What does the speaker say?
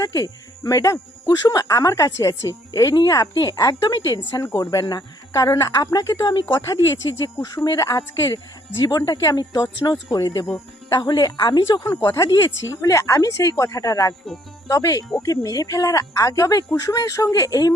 থাকে, ম্যাডাম কুসুম আমার কাছে আছে, এই নিয়ে আপনি একদমই টেনশন করবেন না, কারণ আপনাকে তো আমি কথা দিয়েছি যে কুসুমের আজকের জীবনটাকে আমি তছনছ করে দেব। তাহলে আমি যখন কথা দিয়েছি তাহলে আমি সেই কথাটা রাখবো। তবে ওকে মেরে ফেলার আগে তবে কুসুমের সঙ্গে এই।